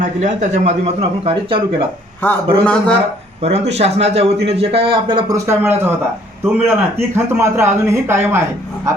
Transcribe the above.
केली आणि त्याच्या माध्यमातून आपण कार्य चालू केला. हा, 2000 परंतु शासनाच्या वतीने जे काय आपल्याला पुरस्कार मिळायचा होता तो मिळाला नाही. ती खंत मात्र अजूनही कायम आहे.